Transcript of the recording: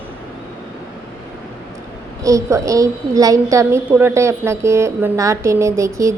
এই লাইনটা আমি পুরোটাই আপনাকে না টেনে দেখিয়ে।